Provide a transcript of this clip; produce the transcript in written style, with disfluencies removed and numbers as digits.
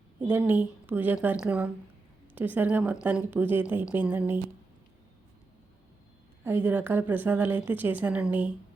ఇదండి పూజా కార్యక్రమం. చూసారుగా, మొత్తానికి పూజ అయితే అయిపోయిందండి. 5 రకాల ప్రసాదాలు అయితే చేశానండి.